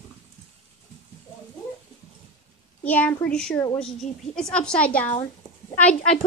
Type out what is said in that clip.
Was it? Yeah, I'm pretty sure it was a GP. It's upside down. I put.